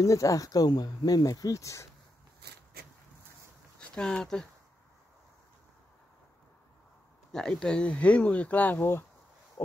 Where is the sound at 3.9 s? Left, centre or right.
Centre.